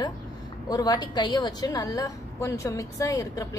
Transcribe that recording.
ஒரு வாட்டி கையை வச்சு நல்லா கொஞ்சம் மிக்ஸாக இருக்கிற.